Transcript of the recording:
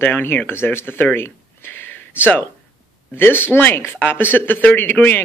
Down here, because there's the 30. So this length opposite the 30-degree